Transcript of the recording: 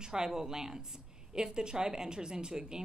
Tribal lands. If the tribe enters into a game